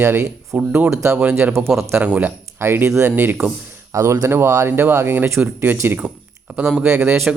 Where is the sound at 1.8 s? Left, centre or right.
Right.